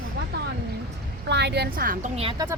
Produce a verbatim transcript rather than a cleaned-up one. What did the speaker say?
ว่าตอนปลายเดือน สาม ตรงเนี้ยก็จะ